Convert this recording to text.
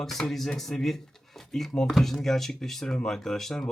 Series X'te bir ilk montajını gerçekleştirelim arkadaşlar.